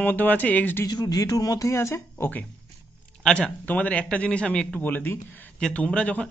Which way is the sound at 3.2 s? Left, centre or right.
Centre.